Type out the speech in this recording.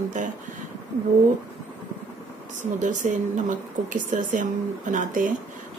बनता है, वो समुद्र से नमक को किस तरह से हम बनाते हैं।